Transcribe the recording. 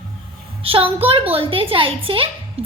শঙ্কর বলতে চাইছে।